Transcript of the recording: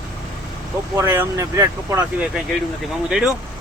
બપોરે અમને બ્રેડ પકોડા સિવાય કઈ જડ્યું નથી. મામું જડ્યું?